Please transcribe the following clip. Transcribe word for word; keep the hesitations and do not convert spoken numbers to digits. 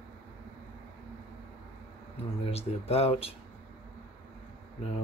And there's the about. No.